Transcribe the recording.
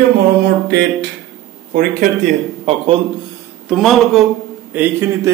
মৰমৰ টেট পৰীক্ষাৰ্থীসকল, তোমালোকক এইখিনিতে।